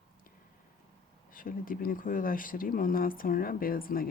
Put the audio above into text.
Şöyle dibini koyulaştırayım. Ondan sonra beyazına.